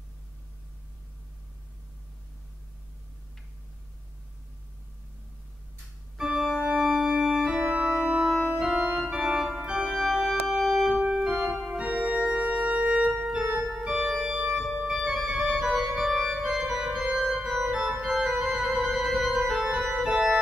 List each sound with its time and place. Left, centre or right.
6.1 s organ: centre
8.2 s organ: centre
8.5 s organ: centre
11.6 s organ: right